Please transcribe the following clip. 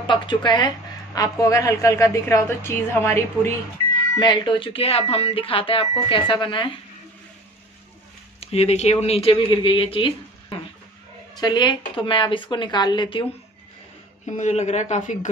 पक चुका है। आपको अगर हल्का हल्का दिख रहा हो तो चीज़ हमारी पूरी मेल्ट हो चुकी है। अब हम दिखाते हैं आपको कैसा बना है। ये देखिए वो नीचे भी गिर गई है चीज़। चलिए तो मैं अब इसको निकाल लेती हूँ। ये मुझे लग रहा है काफ़ी।